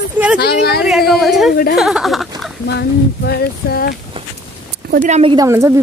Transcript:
मेरो जिग्रीको मुर्गाको मन पर्छ। कति राम्रो गीत गाउनुहुन्छ।